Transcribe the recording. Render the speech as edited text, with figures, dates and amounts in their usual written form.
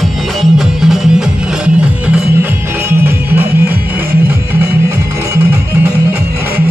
(no speech)